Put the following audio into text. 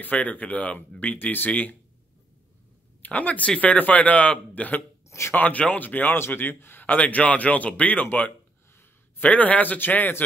Fedor could beat DC. I'd like to see Fedor fight Jon Jones, to be honest with you. I think Jon Jones will beat him, but Fedor has a chance.